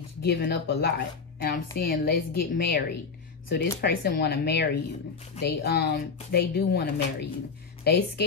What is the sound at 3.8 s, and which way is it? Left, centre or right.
Speech, left.